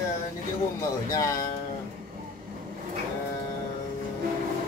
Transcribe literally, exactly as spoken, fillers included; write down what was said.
Những cái hôm mà ở nhà.